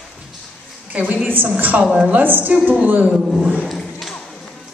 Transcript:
Okay, we need some color. Let's do blue.